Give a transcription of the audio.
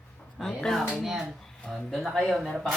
Ayan na, okay na yan. O, doon na kayo. Meron pa.